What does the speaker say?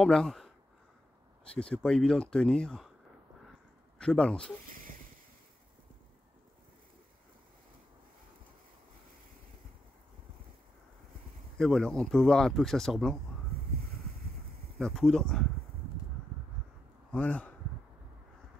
Hein, parce que c'est pas évident de tenir. Je balance. Et voilà, on peut voir un peu que ça sort blanc. La poudre. Voilà.